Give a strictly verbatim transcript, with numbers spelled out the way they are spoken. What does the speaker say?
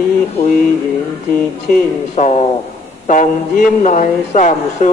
非人之亲属，当忍耐三思。